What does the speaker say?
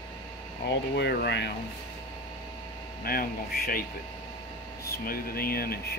All the way around. Now I'm going to shape it. Smooth it in and shape.